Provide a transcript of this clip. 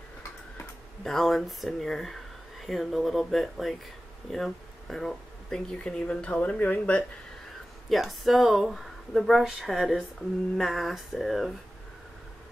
Balance in your hand a little bit, like, you know, I don't think you can even tell what I'm doing, but yeah, so the brush head is massive.